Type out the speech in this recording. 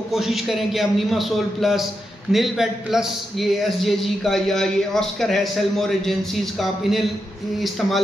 कोशिश करें कि आप नीमासोल प्लस, नीलवेट प्लस, ये SJG का या ये ऑस्कर है सेलमोर एजेंसीज़ का, आप इन्हें इस्तेमाल।